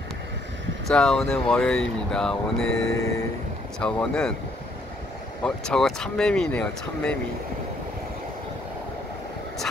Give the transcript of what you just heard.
자, 오늘 월요일입니다. 오늘 저거는 저거 참매미네요. 참매미.